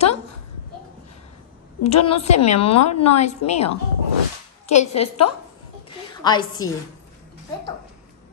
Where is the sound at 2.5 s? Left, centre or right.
Left.